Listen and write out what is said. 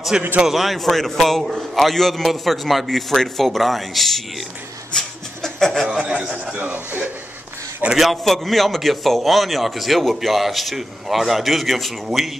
Tippy toes, I ain't afraid of foe. All you other motherfuckers might be afraid of foe, but I ain't shit. Y'all niggas is dumb. And if y'all fuck with me, I'm gonna get foe on y'all, cause he'll whoop y'all ass too. All I gotta do is give him some weed.